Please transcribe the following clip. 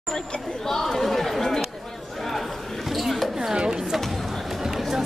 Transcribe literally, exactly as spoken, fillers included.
No, it's.